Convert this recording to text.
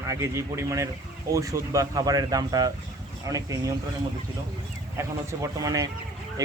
আগে যে পরিমাণের ঔষধ বা খাবারের দামটা অনেকটাই নিয়ন্ত্রণের মধ্যে ছিল, এখন হচ্ছে বর্তমানে।